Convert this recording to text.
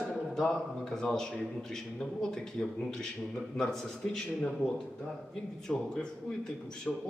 Да, ми казали, що є внутрішній невротик, є внутрішній нарцистичний невротик. Да? Він від цього кайфує, типу, все.